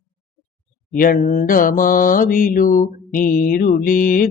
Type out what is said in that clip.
ఎండమావిలో నీరు.